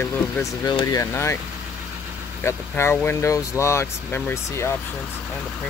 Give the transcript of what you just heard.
A little visibility at night. Got the power windows, locks, memory seat options, and the